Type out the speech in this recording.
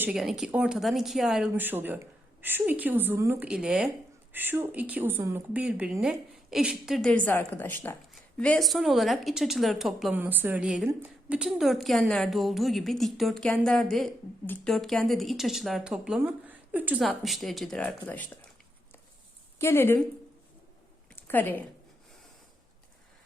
Köşegen ortadan ikiye ayrılmış oluyor. Şu iki uzunluk ile şu iki uzunluk birbirine eşittir deriz arkadaşlar. Ve son olarak iç açıları toplamını söyleyelim. Bütün dörtgenlerde olduğu gibi dikdörtgende de iç açılar toplamı 360 derecedir arkadaşlar. Gelelim kareye.